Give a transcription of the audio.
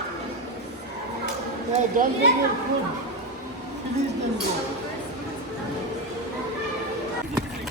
Yeah, don't forget food. Finish then go.